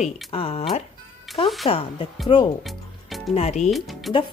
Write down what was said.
Are Kaka the crow, Nari the